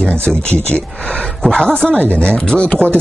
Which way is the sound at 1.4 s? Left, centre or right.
Centre.